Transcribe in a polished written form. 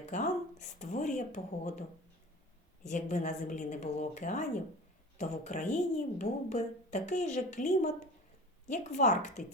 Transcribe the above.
Океан створює погоду. Якби на землі не було океанів, то в Україні був би такий же клімат, як в Арктиці.